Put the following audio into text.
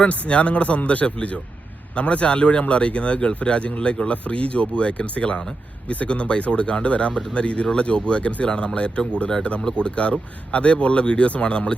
Friends, ഞാൻ നിങ്ങളുടെ സ്വന്തം ഷെഫ് ലിജോ. നമ്മുടെ ചാനൽ വഴി നമ്മൾ അറിയിക്കുന്നത് ഗൾഫ് രാജ്യങ്ങളിലേക്കുള്ള ഫ്രീ ജോബ് വേക്കൻസികളാണ്. വിസയ്ക്കൊന്നും പൈസ കൊടുക്കാണ്ട് വരാൻ പറ്റുന്ന രീതിയിലുള്ള ജോബ് വേക്കൻസികളാണ് നമ്മൾ ഏറ്റവും കൂടുതലായിട്ട് നമ്മൾ കൊടുക്കാറും അതേപോലുള്ള വീഡിയോസുമാണ് നമ്മൾ.